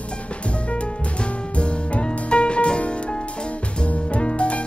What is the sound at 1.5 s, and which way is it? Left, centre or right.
Music, left.